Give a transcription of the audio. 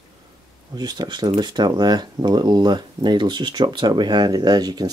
I'll just actually lift out there, the little needle's just dropped out behind it there, as you can